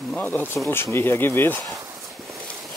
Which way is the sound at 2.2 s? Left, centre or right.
Right.